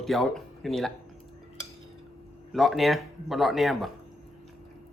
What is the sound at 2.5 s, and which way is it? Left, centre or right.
Speech, centre.